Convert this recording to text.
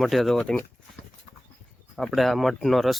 મઢે જોવો તમે, આપણે આ મઠનો રસ્તો.